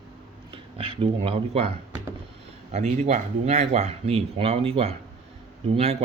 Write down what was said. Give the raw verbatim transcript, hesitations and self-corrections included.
อ่ะดูของเราดีกว่า อันนี้ดีกว่า ดูง่ายกว่า นี่ของเรานี่กว่า ดูง่ายกว่า